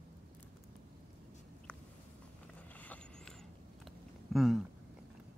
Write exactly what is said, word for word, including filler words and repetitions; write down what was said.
うん。